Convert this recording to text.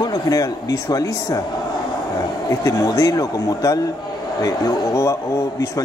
Pueblo en general visualiza este modelo como tal o visualiza.